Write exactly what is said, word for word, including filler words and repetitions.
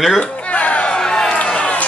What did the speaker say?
Nigga.